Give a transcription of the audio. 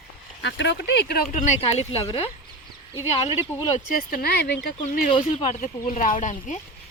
అక్కడ ఒకటి ఇక్కడ ఒకటి ఉన్నాయి కాలీఫ్లవర్. ఇవి ఆల్రెడీ పువ్వులు వచ్చేస్తున్నాయి. ఇవి ఇంకా కొన్ని రోజులు పడతాయి పువ్వులు రావడానికి.